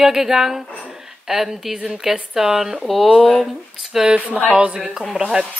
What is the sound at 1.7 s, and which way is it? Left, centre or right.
Speech, right.